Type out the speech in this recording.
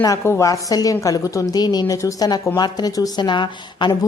నాకు వాత్సల్యం కలుగుతుంది. నిన్ను చూస్తే నా కుమార్తెను చూసిన అనుభూతి.